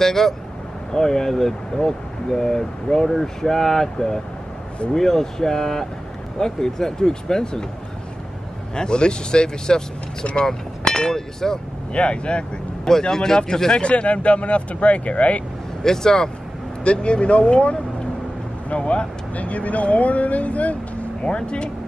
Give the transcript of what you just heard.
Thing up? Oh yeah, the whole rotor shot, the wheels shot. Luckily, it's not too expensive. Well, at least you save yourself some doing it yourself. Yeah, exactly. What, I'm dumb enough to fix it, and I'm dumb enough to break it, right? It's didn't give you no warning. No what? Didn't give you no warning or anything? Warranty?